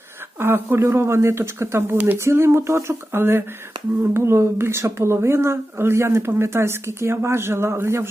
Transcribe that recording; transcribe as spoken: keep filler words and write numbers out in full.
А кольорова ниточка там був не цілий моточок, але було більша половина. Але я не пам'ятаю, скільки я важила, але я вже.